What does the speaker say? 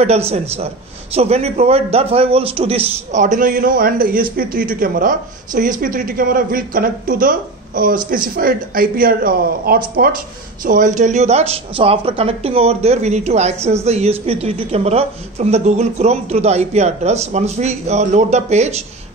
Metal sensor. So when we provide that 5 volts to this Arduino Uno and ESP32 camera, so ESP32 camera will connect to the specified IP hotspots. So I'll tell you that. So after connecting over there, we need to access the ESP32 camera from the Google Chrome through the IP address. Once we load the page,